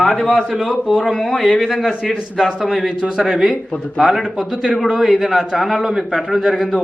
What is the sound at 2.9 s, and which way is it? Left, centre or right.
A man's voice, centre.